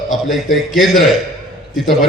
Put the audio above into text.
आपल्या इथे एक केंद्र आहे, तिथं.